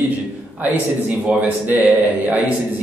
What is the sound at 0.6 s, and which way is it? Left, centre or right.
A man's voice, right.